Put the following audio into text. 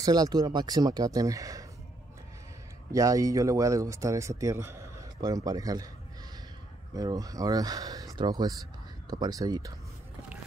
Esa es la altura máxima que va a tener. Ya ahí yo le voy a desbastar esa tierra para emparejarle. Pero ahora el trabajo es tapar ese hoyito.